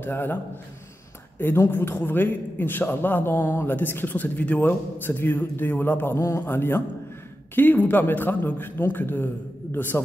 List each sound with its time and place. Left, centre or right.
0.0 s a man's voice: left
1.4 s a man's voice: left
6.1 s a man's voice: left